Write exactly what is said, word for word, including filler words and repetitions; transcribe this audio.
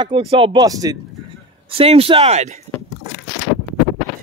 Looks all busted. Same side.